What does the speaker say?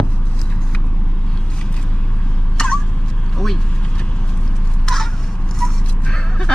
อุ้ย